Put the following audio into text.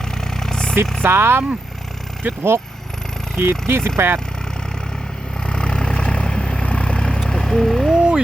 13.6-28 โอ้โห